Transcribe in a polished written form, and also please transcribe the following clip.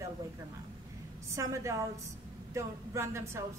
They'll wake them up. Some adults don't run themselves.